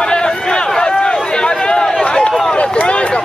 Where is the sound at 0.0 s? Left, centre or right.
Left.